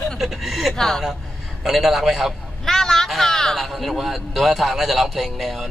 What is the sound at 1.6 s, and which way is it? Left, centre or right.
Speech, centre.